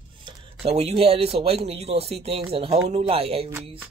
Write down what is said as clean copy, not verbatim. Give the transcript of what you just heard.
So when you have this awakening, you're going to see things in a whole new light, Aries.